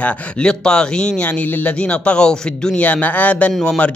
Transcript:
للطاغين يعني للذين طغوا في الدنيا مآبا.